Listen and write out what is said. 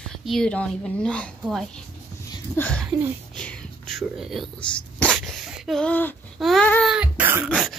You don't even know why. Trails.